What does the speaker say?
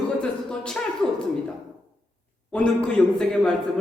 것에서도 취할 수 없습니다. 오늘 그 영생의 말씀을.